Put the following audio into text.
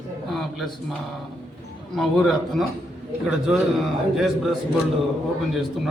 Plus మా ఊరు అతను ఇక్కడ JS brothers gold open చేస్తున్నాడు.